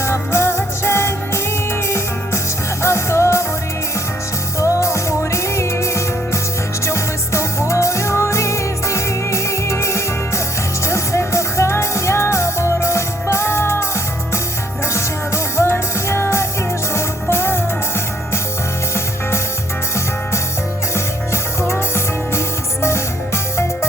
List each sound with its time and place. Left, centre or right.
0.0 s music: left
2.8 s music: left
4.6 s music: left
15.5 s music: left
21.7 s music: left